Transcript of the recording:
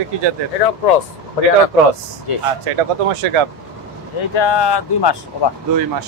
কি জাতের? এটাও ক্রস। এটাও ক্রস। জি। আচ্ছা, এটা কত মাসে গাব? এইটা 2 মাস ওভার। 2 মাস।